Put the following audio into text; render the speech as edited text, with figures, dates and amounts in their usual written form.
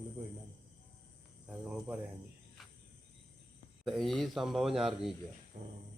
പോയിണ്ടാണ് അത് നമ്മൾ പറയാൻ. ഈ സംഭവം ഞാൻ അറിഞ്ഞില്ല.